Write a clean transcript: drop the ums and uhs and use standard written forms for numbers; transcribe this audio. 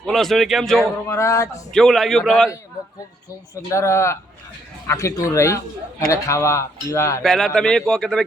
બોલો સુનિલ, કેમ છો? ગુરુ મહારાજ. કેવું લાગ્યું પ્રવાસ? બહુ ખૂબ ખૂબ સુંદર આખી ટૂર રહી અને ખાવા પીવા. પહેલા તમે એ કહો કે તમે.